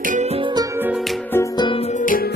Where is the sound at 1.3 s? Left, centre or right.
Centre.